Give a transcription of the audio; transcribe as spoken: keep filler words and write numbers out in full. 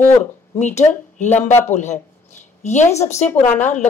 Metre लंबा पुल है। यह सबसे पुराना।